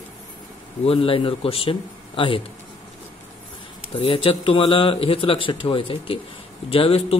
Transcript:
One liner question आहेत. तर याच्यात तुम्हाला हेच लक्षात ठेवायचं आहे की ज्यावेळेस.